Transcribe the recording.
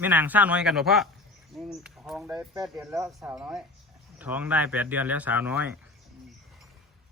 แม่นางสาวน้อยกันบ่พ่อ นี่มันท้องได้8 เดือนแล้วสาวน้อย ท้องได้8 เดือนแล้วสาวน้อย